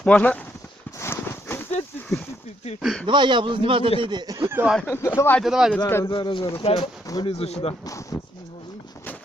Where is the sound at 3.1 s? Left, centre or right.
Right.